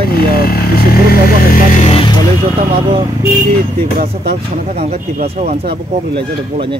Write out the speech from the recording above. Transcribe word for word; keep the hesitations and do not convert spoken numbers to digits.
Bisi borok abo hai college o tamo abo ki Tiprasa tak sana thangkha Tiprasa wansa abo kok rilaijak bolainai.